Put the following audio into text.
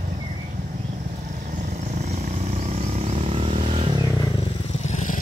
(no speech)